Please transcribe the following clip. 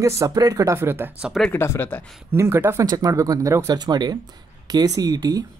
Separate cut off ಇರುತ್ತೆ, separate cut off ಇರುತ್ತೆ. ನಿಮ್ಮ ಕಟ್ ಆಫನ್ನು ಚೆಕ್ ಮಾಡಬೇಕು ಅಂತಂದರೆ ಹೋಗಿ ಸರ್ಚ್ ಮಾಡಿ KCET.